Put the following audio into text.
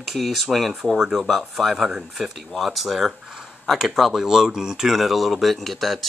Key swinging forward to about 550 watts there. I could probably load and tune it a little bit and get that